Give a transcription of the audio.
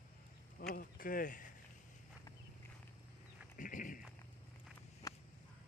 Ok.